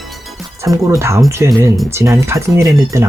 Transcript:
참고로 다음 주에는 지난 카지니랜드 때